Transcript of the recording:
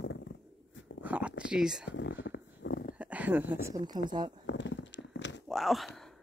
Oh, jeez. This one comes out. Wow.